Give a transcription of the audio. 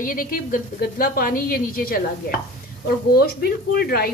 ये देखिए गदला पानी ये नीचे चला गया और गोश्त बिल्कुल ड्राई।